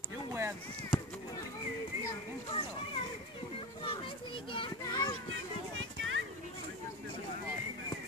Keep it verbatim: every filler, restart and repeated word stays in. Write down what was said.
Joel!